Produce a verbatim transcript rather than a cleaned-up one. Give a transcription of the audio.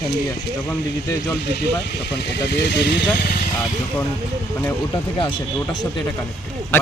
এখান দিয়ে আসে। যখন দিঘিতে জল বৃদ্ধি পায় তখন এটা দিয়ে বেরিয়ে যায়, আর যখন মানে ওটা থেকে আসে তো ওটার সাথে এটা কানেক্টেড।